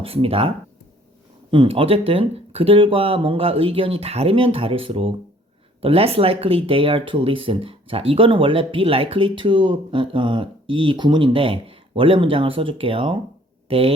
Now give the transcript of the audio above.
없습니다. 어쨌든 그들과 뭔가 의견이 다르면 다를수록 the less likely they are to listen. 자, 이거는 원래 be likely to 이 구문인데 원래 문장을 써줄게요. They